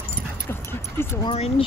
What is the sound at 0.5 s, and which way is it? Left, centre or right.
Dog, left.